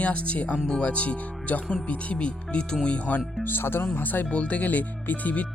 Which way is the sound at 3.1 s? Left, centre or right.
Left.